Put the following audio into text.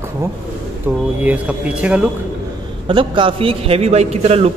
हो तो ये इसका पीछे का लुक, मतलब काफ़ी एक हैवी बाइक की तरह लुक।